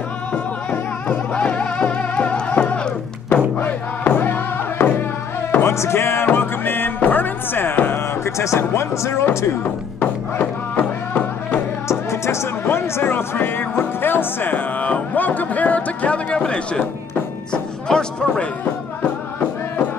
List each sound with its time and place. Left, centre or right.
0.3 s music: centre
8.4 s speech: left
9.9 s music: left
11.9 s music: left
12.6 s speech: left; by 16.8 s centre
17.5 s music: centre